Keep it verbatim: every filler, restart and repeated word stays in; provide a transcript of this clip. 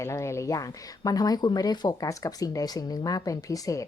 หลายๆอย่าง มันทำให้คุณไม่ได้โฟกัสกับสิ่งใดสิ่งหนึ่งมากเป็นพิเศษ